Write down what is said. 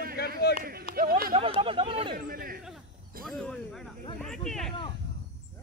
Double double double.